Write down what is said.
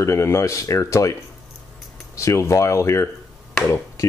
In a nice airtight sealed vial here that'll keep.